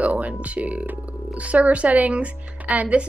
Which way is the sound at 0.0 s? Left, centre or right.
Right.